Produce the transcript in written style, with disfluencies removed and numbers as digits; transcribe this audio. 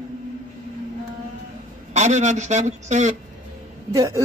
I didn't understand what you said. The